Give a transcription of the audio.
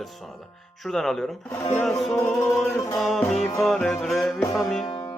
Sonra da. Şuradan alıyorum. La, sol, fa, mi, fa, re, do, re, mi, fa, mi.